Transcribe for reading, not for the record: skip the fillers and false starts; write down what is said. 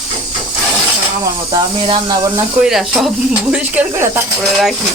আমার মতো আমি রান্না বান্না কইরা সব পরিষ্কার করে তারপরে রাখি।